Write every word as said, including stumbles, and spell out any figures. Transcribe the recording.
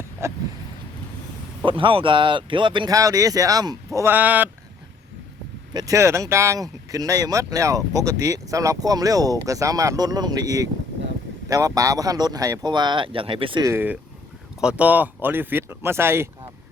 รถเฮาก็ถือว่าเป็นข่าวดีเสี่ยอ้ำเพราะว่า pressure ต่างๆ ขึ้นได้หมดแล้ว ปกติสำหรับความเร็วก็สามารถลดลงได้อีก แต่ว่าป๋าบ่ทันลดให้เพราะว่าอยากให้ไปซื้อ ข้อต่อ orifice มาใส่ ครับ